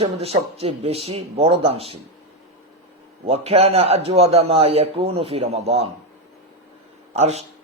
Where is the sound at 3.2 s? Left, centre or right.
Centre.